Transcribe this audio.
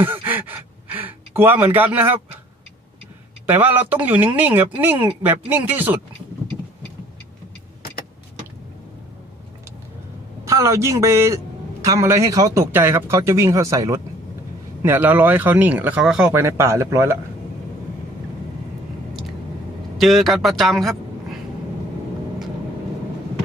กลัวเหมือนกันนะครับ แต่ว่าเราต้องอยู่นิ่งๆครับนิ่งแบบนิ่งที่สุด ถ้าเรายิ่งไปทำอะไรให้เขาตกใจครับเขาจะวิ่งเข้าใส่รถ เนี่ยเรารอให้เขานิ่งแล้วเขาก็เข้าไปในป่าเรียบร้อยแล้ว เจอกันประจำครับ